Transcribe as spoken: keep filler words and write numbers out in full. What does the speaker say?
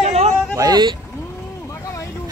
भाई।